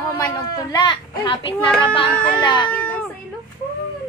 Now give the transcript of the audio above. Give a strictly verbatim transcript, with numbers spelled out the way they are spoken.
Human og tula. Hapit na ra ba ang tula? Sa ilofon.